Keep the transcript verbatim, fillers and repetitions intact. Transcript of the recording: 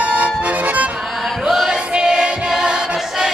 Марусеня.